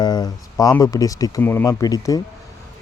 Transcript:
பாம்பு பிடி ஸ்டிக்கு மூலமாக பிடித்து.